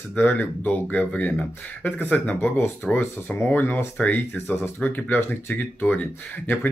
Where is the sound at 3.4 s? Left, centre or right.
Left.